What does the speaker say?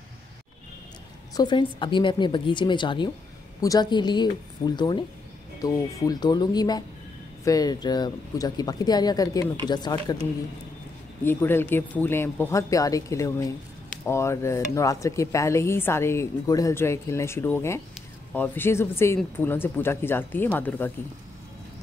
So friends, अभी मैं अपने बगीचे में जा रही हूँ पूजा के लिए फूल तोड़ने, तो फूल तोड़ लूँगी मैं, फिर पूजा की बाकी तैयारियाँ करके मैं पूजा स्टार्ट कर दूँगी। ये गुड़हल के फूल हैं, बहुत प्यारे खिले हुए हैं और नवरात्र के पहले ही सारे गुड़हल जो है खिलने शुरू हो गए हैं और विशेष रूप से इन फूलों से पूजा की जाती है माँ दुर्गा की।